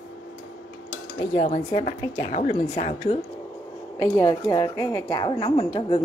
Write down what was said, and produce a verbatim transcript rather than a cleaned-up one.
Bây giờ mình sẽ bắt cái chảo lên mình xào trước. Bây giờ cái chảo nóng mình cho gừng.